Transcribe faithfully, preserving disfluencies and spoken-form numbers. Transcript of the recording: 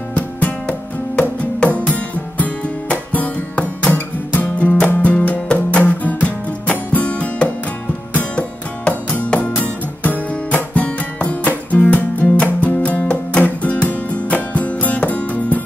(no speech)